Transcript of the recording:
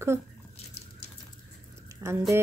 안 돼.